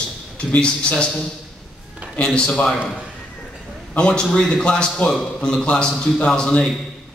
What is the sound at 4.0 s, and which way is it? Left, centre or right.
A man's voice, centre.